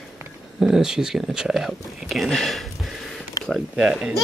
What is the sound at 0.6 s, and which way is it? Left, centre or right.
A child's voice, centre.